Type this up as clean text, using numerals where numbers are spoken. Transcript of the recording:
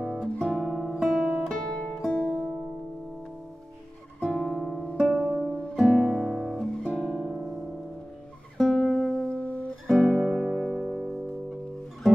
(no speech)